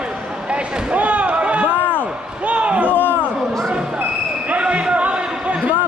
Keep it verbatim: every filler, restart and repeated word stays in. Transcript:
Балл! Вот! Два.